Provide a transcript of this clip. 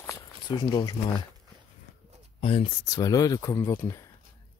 Zwischendurch mal 1, 2 Leute kommen würden.